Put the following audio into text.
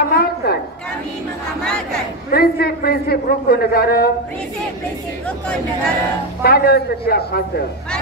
Kami mengamalkan prinsip-prinsip rukun negara pada setiap masa.